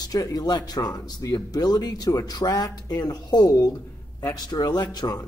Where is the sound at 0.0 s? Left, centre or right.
Left.